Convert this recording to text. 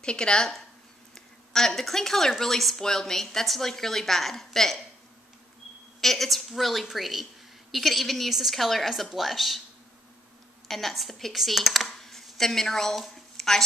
Pick it up. The Kleancolor really spoiled me. That's like really bad, but it's really pretty. You could even use this color as a blush. And that's the Pixi, the mineral.